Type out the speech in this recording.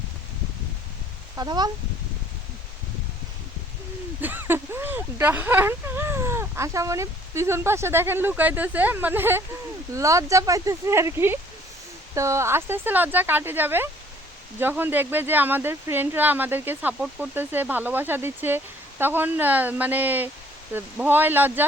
কথা বল। ডন আশামণি পিছন পাশে দেখেন লুকাইতেছে, মানে লজ্জা পাইতেছে আর কি। তো আস্তে আস্তে লজ্জা কাটে যাবে, যখন দেখবে যে আমাদের ফ্রেন্ডরা আমাদেরকে সাপোর্ট করতেছে, ভালোবাসা দিচ্ছে, তখন মানে ভয় লজ্জা।